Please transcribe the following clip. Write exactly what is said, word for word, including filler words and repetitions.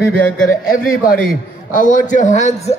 भी भयंकर है। Everybody, I want your hands.